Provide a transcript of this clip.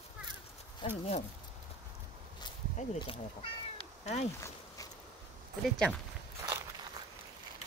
はい、はい、グレちゃん、早く。はい。グレちゃん。